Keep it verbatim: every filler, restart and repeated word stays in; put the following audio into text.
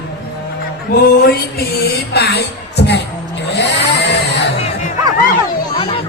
มวยปีไปแฉะ